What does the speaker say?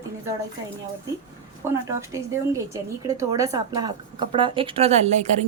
तिने जोडायचं आहे आणि यावरती पुन्हा टॉप स्टिच देऊन घ्यायची. आणि इकडे थोडासा आपला हा कपडा एक्स्ट्रा झालेला आहे, कारण.